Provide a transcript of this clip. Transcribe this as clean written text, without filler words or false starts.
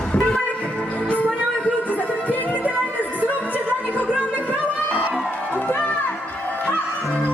Wspaniałych ludzi za ten piękny teledysk. Zróbcie dla nich ogromny hałas! Tak! Ha!